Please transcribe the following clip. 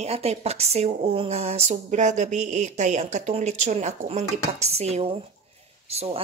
Atay paksiw o nga sobra gabi eh, kay ang katong lechon ako mang gipaksiw. So.